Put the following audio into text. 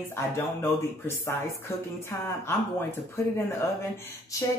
I don't know the precise cooking time. I'm going to put it in the oven, check.